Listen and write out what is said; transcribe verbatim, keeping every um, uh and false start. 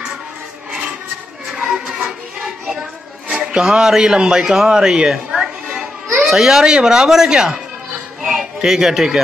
कहाँ आ रही है लंबाई, कहाँ आ रही है? सही आ रही है, बराबर है क्या? ठीक है ठीक है।